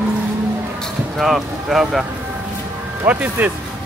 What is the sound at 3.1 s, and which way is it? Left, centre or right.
Speech, right.